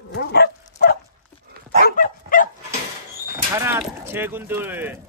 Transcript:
가라 제군들.